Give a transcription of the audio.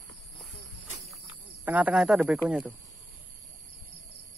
Tengah-tengah itu ada bekonya tuh.